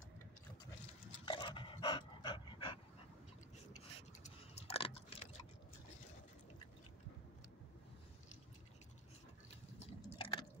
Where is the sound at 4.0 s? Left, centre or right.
Left.